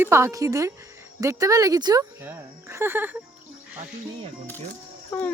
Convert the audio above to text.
পাখিদের দেখতে পেলে কিছু? হ্যাঁ, পাখি নেই এখন কেউ।